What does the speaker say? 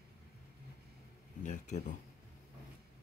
Ya quedó.